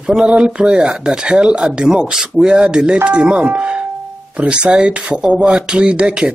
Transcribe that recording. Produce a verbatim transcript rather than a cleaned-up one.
Funeral prayer that held at the mosque where the late Imam presided for over three decades.